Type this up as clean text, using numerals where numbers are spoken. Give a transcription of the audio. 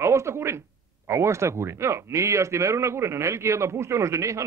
Ávaxtakúrinn. Ávaxtakúrinn? Já, nýjasti megrunarkúrinn, en Helgi hérna á pússþjónustunni, hann.